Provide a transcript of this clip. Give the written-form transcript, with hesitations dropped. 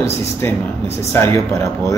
El sistema necesario para poder